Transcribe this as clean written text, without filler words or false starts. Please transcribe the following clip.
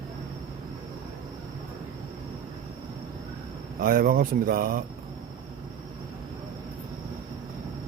아, 예, 반갑습니다.